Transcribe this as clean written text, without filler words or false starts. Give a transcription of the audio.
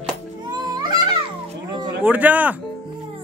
उठ जा।